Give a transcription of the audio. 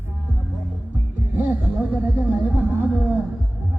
แค่เขียวจะได้จังไหนมาหาหมู่